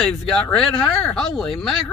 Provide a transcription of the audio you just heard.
He's got red hair. Holy mackerel.